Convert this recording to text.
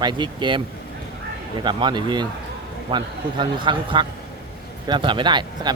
ไปที่เกม เกมกับมอนอีกทีนึง มันคึกคักคึกคักคึกคัก เกมสกัดไม่ได้สกัด